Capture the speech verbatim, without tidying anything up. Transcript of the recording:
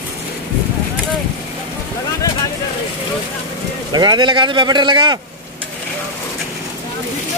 लगा दे लगा दे बैटर लगा।